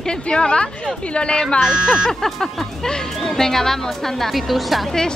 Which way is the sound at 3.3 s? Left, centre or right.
Centre.